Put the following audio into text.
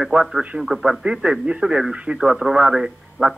4-5 partite Bisoli è riuscito a trovare la